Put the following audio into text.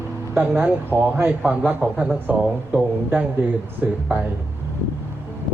ดังนั้นขอให้ความรักของท่านทั้งสองจงยั่งยืนสืบไป